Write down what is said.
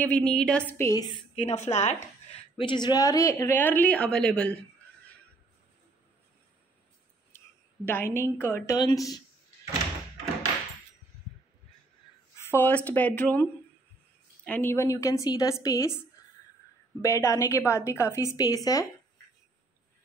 We need a space in a flat which is rarely, rarely available. Dining curtains, first bedroom, and even you can see the space. Bed आने के बाद भी काफ़ी space है।